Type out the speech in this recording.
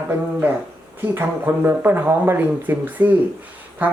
เป็นแบบที่ทางคนเมืองเปิ้นฮ้องมะลิงซิมซี่ ทาง